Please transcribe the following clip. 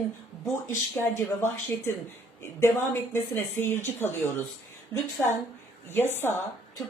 Bu işkence ve vahşetin devam etmesine seyirci kalıyoruz. Lütfen yasa, Türk